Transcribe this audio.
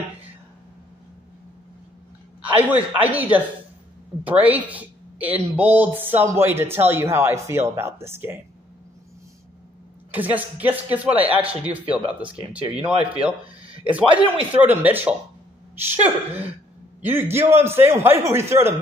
I need to break and mold some way to tell you how I feel about this game. Because guess what I actually do feel about this game too. You know what I feel? Is why didn't we throw to Mitchell? Shoot. You know what I'm saying? Why didn't we throw to